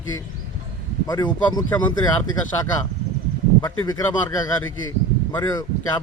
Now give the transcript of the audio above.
మరియు ఉప ముఖ్యమంత్రి ఆర్థిక శాఖ భట్టి విక్రమార్క గారికి మరియు.